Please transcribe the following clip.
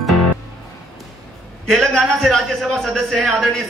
तेलंगाना से राज्यसभा सदस्य हैं आदरणीय।